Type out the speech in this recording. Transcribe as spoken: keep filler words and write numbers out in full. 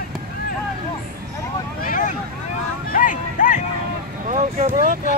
Hey! Hey!